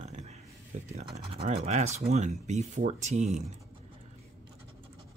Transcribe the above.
59. All right, last one, B14.